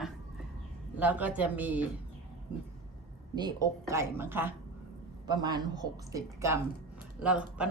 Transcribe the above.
แล้วก็จะมี นี่อกไก่มั้งคะ ประมาณ 60 กรัม แล้วป้า